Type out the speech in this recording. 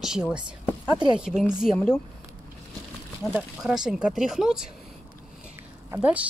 Получилось. Отряхиваем землю. Надо хорошенько отряхнуть. А дальше.